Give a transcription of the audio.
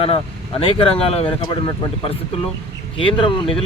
అనేక రంగాల్లో వెనుకబడి ఉన్నటువంటి పరిస్థితుల్లో కేంద్రం నిధులు.